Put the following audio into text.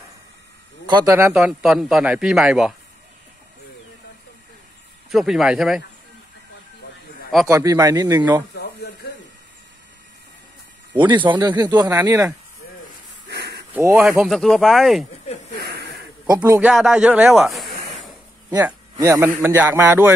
คลอดตอนนั้นตอนไหนปีใหม่บ่ ช่วงปีใหม่ใช่ไหม อ๋อก่อนปีใหม่นิดนึงเนาะ 2 เดือนครึ่ง โอ้นี่2 เดือนครึ่งตัวขนาดนี้นะ โอ้ให้ผมสักตัวไป ผมปลูกหญ้าได้เยอะแล้วอ่ะ เนี่ยมันอยากมาด้วย